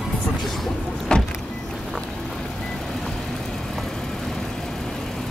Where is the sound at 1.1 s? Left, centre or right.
Centre.